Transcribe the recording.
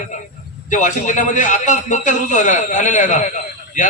जे वाशिम जिल्ह्यामध्ये आता नुकत्याच रुजू झालेले आहेत. या.